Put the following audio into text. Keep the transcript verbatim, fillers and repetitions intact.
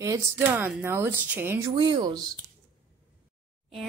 It's done. Now let's change wheels.